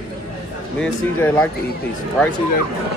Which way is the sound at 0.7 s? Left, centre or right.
Centre.